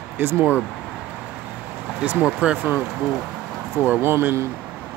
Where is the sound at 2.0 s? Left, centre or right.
Right.